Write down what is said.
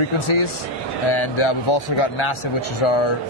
Frequencies, and we've also got Massive, which is our